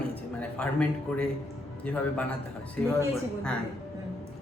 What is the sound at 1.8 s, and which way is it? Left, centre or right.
Speech, centre.